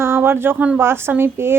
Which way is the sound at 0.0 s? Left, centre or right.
Right.